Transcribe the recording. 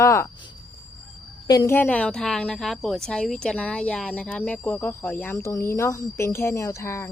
ก็ เป็นแค่แนวทางนะคะ โปรดใช้วิจารณญาณนะคะ แม่กลัวก็ขอย้ำตรงนี้เนาะเป็นแค่แนวทาง